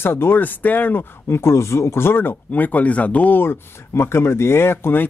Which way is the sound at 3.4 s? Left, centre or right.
Left.